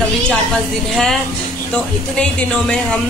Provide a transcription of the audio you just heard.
अभी 4-5 दिन है, तो इतने ही दिनों में हम।